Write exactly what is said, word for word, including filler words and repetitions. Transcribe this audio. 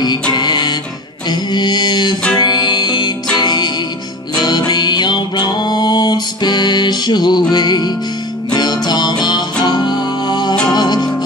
Began every day. Love me your own special way. Melt all my heart.